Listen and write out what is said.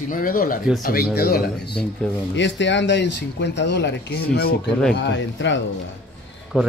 $19 a $20. $20. Este anda en $50, que es el nuevo que ha entrado, ¿verdad?